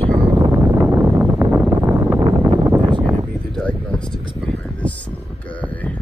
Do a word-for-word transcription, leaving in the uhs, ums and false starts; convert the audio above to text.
There's gonna be the diagnostics behind this little guy.